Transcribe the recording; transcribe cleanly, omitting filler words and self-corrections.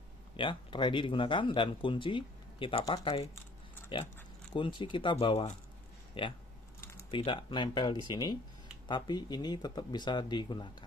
Ya, ready digunakan, dan kunci kita pakai ya. Kunci kita bawa ya. Tidak nempel di sini, tapi ini tetap bisa digunakan.